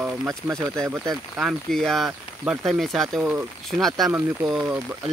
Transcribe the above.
Much much होता है, बोलता है काम किया, बर्तन में था तो सुनाता है मम्मी को।